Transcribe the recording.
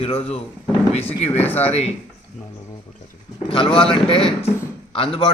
ఈరోజు విసిగి వేసారి కలవాలంటే అందుబాటు.